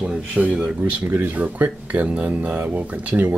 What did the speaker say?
Wanted to show you the gruesome goodies real quick, and then we'll continue.